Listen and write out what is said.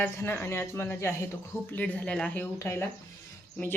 प्रार्थना. आणि आज मला जे आहे तो खूप लेट झालेला आहे उठायला. मी.